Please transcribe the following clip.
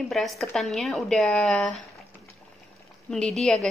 Beras ketannya udah mendidih ya guys.